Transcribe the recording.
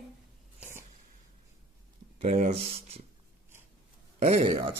To jest... Ej, a